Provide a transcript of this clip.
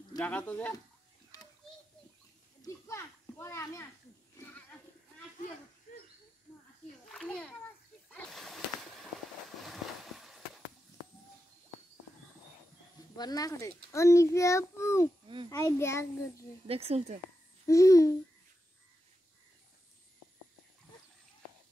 বন্যা করে। অনিশা আপু, I bag. দেখছুন তো।